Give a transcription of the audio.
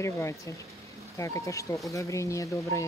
Обогреватель. Так, это что? Удобрение «Доброе